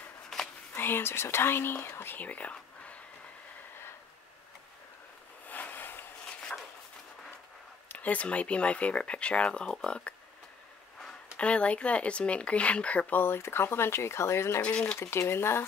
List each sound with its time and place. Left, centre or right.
0.3 s a sound: centre
0.7 s speech: left
2.1 s speech: left
5.5 s a sound: left
7.9 s speech: left
11.3 s speech: left
13.1 s speech: left
14.6 s speech: left
15.0 s speech: left